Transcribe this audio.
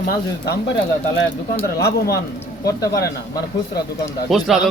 মাল যদি দাম বেড়ে যায় তাহলে দোকানদার লাভবান করতে পারে না, মানে খুচরা দোকানদার। খুচরা।